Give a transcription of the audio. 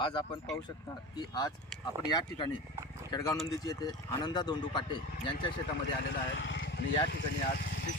आज आपण पाहू शकता की आज आपण या ठिकाणी खेडगाव नंदीची येथे आनंदा धोंडू काटे यांच्या शेतामध्ये आलेलो आहे आणि या ठिकाणी आज श्री.